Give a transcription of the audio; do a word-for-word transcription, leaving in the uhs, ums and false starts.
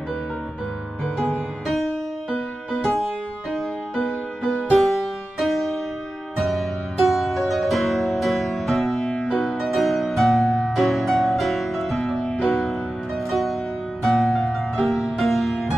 (no speech)